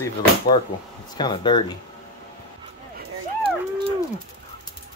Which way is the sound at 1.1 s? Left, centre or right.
Centre.